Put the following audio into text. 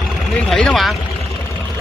Nguyên thủy đó mà.